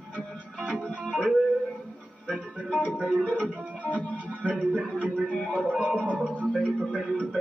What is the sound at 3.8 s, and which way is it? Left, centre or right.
Music, left.